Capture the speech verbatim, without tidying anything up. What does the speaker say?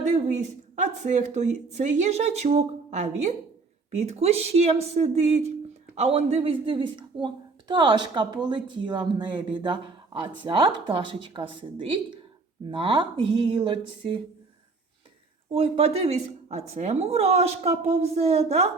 Дивись, а це хто? Це їжачок, а він під кущем сидить. А он дивись, дивись, о, пташка полетіла в небі, да? А ця пташечка сидить на гілочці. Ой, подивись, а це мурашка повзе, да?